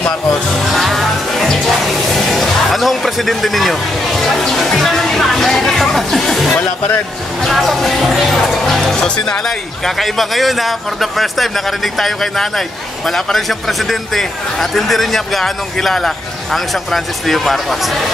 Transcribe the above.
Marcos? Ano hong presidente ninyo? Wala pa rin. So si Nanay, kakaiba ngayon ha, for the first time nakarinig tayo kay Nanay. Wala pa rin siyang presidente at hindi rin niya gaanong kilala ang isang Francis Leo Marcos.